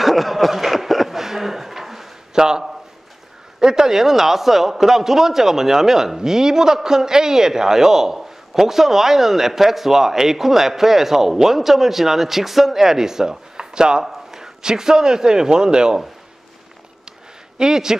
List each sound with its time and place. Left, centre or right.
0.0 s chuckle: centre
3.6 s a man's voice: centre
17.6 s speech: centre